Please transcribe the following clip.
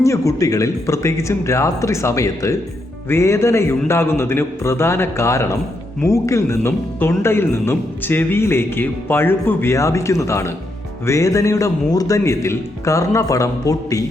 കുഞ്ഞു കുട്ടികളിൽ പ്രത്യേകിച്ചും രാത്രി സമയത്ത് വേദനയുണ്ടാകുന്നതിന് പ്രധാന കാരണം മൂക്കിൽ നിന്നും തൊണ്ടയിൽ നിന്നും ചെവിയിലേക്ക് പഴുപ്പ് വ്യാപിക്കുന്നതാണ്. വേദനയുടെ മൂർധന്യത്തിൽ കർണപടം പൊട്ടി.